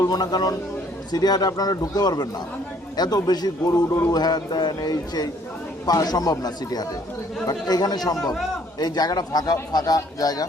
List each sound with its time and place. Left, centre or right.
0.1 s a man's voice: left
3.9 s a man's voice: left
4.2 s a man's voice: left